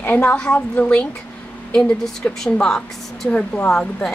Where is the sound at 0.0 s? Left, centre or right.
Left; by 3.3 s centre.